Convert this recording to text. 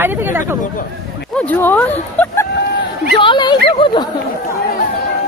বাইরে থেকে দেখাবো। ও জল, জল এইটুকু জল।